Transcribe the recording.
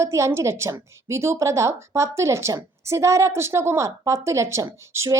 25 ലക്ഷം, Vidhu Pratap 10 ലക്ഷം, Sithara Krishnakumar 10 ലക്ഷം.